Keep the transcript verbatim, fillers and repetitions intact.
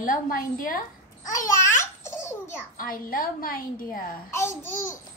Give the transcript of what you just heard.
Love my India. I like India. I love my India. I D.